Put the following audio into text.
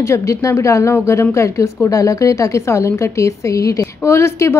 जब जितना भी डालना हो गर्म करके उसको डाला करें ताकि सालन का टेस्ट सही रहे। और उसके बाद।